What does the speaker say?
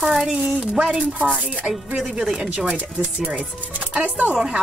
Party, Wedding Party. I really, really enjoyed this series. And I still don't have